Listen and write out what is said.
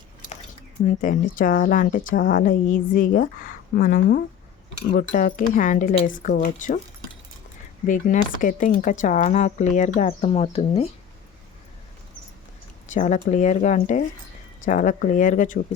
అంతే అండి. చాలా అంటే చాలా ఈజీగా మనము బుట్టాకి హ్యాండిల్ వేసుకోవచ్చు. బిగినర్స్కి అయితే ఇంకా చాలా క్లియర్గా అర్థమవుతుంది. చాలా క్లియర్గా అంటే చాలా క్లియర్గా చూపిస్తాను.